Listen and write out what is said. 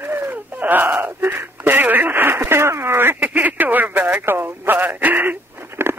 Anyways, we're back home. Bye.